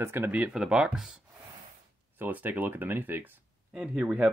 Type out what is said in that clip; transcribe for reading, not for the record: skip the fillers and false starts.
That's going to be it for the box. So let's take a look at the minifigs. And here we have